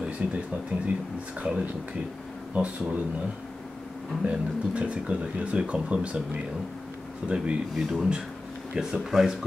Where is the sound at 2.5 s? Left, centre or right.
Right.